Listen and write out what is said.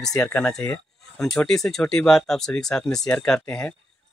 Share करना चाहिए। हम छोटी से छोटी बात आप सभी के साथ में शेयर करते हैं।